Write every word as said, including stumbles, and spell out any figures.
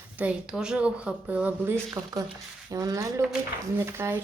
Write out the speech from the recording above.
Та й теж обхопила блискавка. І вона любить зникаючі.